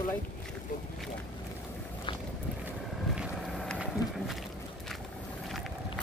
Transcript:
Tulay.